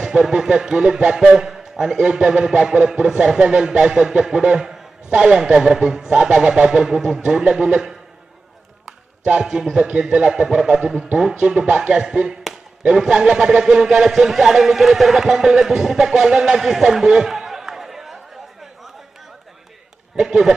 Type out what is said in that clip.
स्पर्धेचं केलं जातं आणि एक धावेने धावफलक पुढे सरसावेल. धावसंख्या पुढे 6 अंकावरती. 6 धावा धावफलकावरती जोडल्या गेल्या. चार चेंडूचा खेळ झाला. आता परत अजून दोन चेंडू बाकी असतील. यावेळी चांगला फटका केला, काढा चेंडूची अडवणी केली तर फंबल. दुसरीचा कॉर्नरची संधी नक्कीच.